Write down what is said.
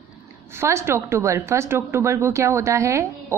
1 अक्टूबर, 1 अक्टूबर को क्या होता है?